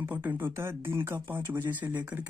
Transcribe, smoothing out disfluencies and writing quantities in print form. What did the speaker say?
Important होता है दिन का 5 बजे से लेकर।